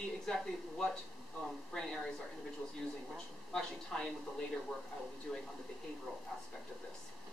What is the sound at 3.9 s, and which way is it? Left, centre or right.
Speech, centre.